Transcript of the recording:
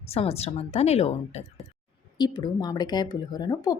సంవత్సరం అంతా నిలువ ఉంటుంది. ఇప్పుడు మామిడికాయ పులిహోరను పోపు.